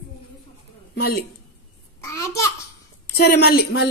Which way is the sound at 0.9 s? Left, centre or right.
Left.